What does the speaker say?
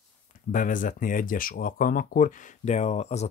bevezetni egyes alkalmakkor, de az a